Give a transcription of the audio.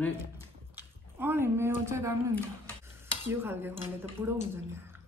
अनि मेयो चाहिँ दामी हुन्छ। यो खालको खुवाले त बुढो हुन्छ नि।